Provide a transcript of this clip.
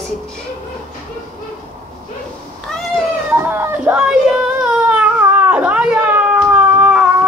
Hayır! Hayır! Hayır!